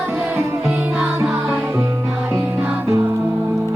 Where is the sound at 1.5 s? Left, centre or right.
Right.